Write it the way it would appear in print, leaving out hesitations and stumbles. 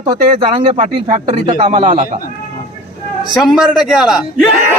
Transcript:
होते जरांगे पाटील फॅक्टरी इथं कामाला आला का? 100% आला.